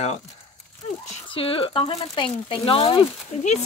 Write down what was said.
Out. To ต้องให้มันเต็งเต็ง น้อง เลย He's